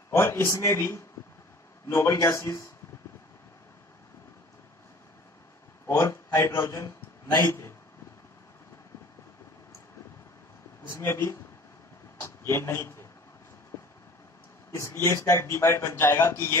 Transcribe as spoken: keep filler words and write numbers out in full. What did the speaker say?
और इसमें भी नोबल गैसेस और हाइड्रोजन नहीं थे, उसमें भी ये नहीं थे, इसलिए इसका एक डिमेरिट बन जाएगा कि ये।